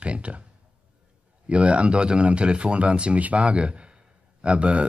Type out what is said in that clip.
Painter. Ihre Andeutungen am Telefon waren ziemlich vage, aber